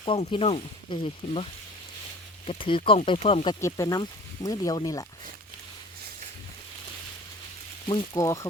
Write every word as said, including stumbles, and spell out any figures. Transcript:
กล้องพี่น้อง เออเห็นบ่ ก็ถือกล้องไปพร้อมก็เก็บไปน้ำมือเดียวนี่แหละ มึงกอเขา